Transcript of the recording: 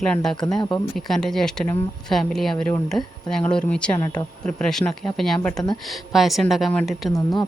ഉണ്ടാക്കുന്നത്. അപ്പം ഇക്കാന്റെ ജ്യേഷ്ഠനും ഫാമിലി അവരും ഉണ്ട്. അപ്പോൾ ഞങ്ങൾ ഒരുമിച്ചാണ് കേട്ടോ പ്രിപ്പറേഷനൊക്കെ. അപ്പോൾ ഞാൻ പെട്ടെന്ന് പായസം ഉണ്ടാക്കാൻ വേണ്ടിയിട്ട് നിന്നു.